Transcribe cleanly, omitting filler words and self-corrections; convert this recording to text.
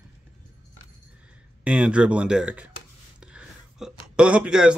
And Dribbling Derek. Well, I hope you guys